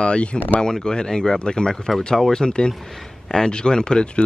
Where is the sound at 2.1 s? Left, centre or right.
Centre.